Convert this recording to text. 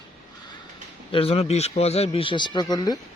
এর জন্য বিষ পাওয়া যায়, বিষ স্প্রে করলে।